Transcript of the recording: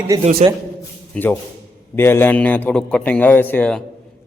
દીધું છે. જો, બે લાઈનને થોડુંક કટિંગ આવે છે.